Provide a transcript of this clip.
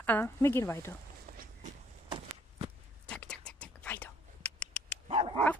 Ah, wir gehen weiter. Zack, zack, zack, zack, weiter. Auf.